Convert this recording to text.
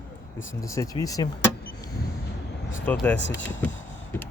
88, 110.